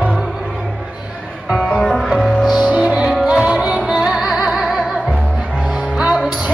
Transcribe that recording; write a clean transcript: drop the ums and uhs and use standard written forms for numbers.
Shit ain't that enough. I would.